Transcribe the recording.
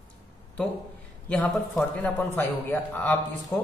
तो यहाँ पर 14/5 हो गया। आप इसको